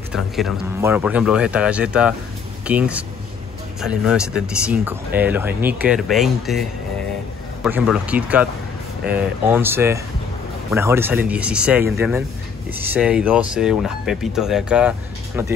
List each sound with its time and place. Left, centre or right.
0.1 s speech: centre
7.6 s speech: centre